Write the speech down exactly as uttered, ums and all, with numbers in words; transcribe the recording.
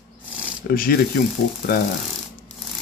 Eu giro aqui um pouco para